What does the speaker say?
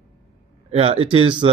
Yeah, it is.